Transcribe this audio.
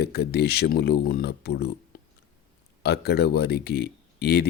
యొక్క దేశములో ఉన్నప్పుడు అక్కడ వారికి ఏది